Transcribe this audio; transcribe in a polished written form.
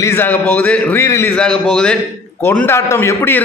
Release ஆக போகுது, re release ஆக போகுது. கொண்டாட்டம் எப்படி.